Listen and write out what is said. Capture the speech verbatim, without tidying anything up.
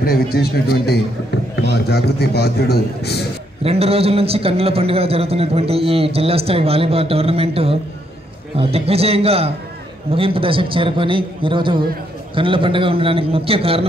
ఇప్పుడే విచ్చేసినటువంటి మా జాగృతి బాధ్యుడు. రెండు రోజుల నుంచి కన్నుల పండుగ జరుగుతున్నటువంటి ఈ జిల్లా స్థాయి వాలీబాల్ టోర్నమెంటు దిగ్విజయంగా ముగింపు దశకు చేరుకొని ఈరోజు కన్నుల పండుగ ఉండడానికి ముఖ్య కారణం.